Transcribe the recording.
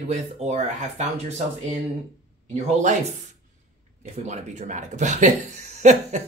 With or have found yourself in your whole life, if we want to be dramatic about it.